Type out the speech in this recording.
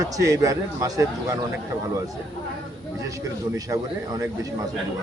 হচ্ছে এবারে মাছের যোগান অনেকটা ভালো আছে, বিশেষ করে ধনী সাগরে অনেক বেশি মাছের যোগান।